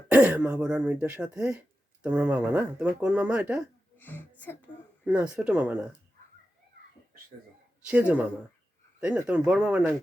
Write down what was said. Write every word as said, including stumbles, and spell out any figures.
মাহবুব রহমান মির্জার সাথে তোমার মামা না? তোমার কোন মামা এটা? না, ছোট মামা না, সেজো মামা, তাই না? তোমার বড় মামার নাম?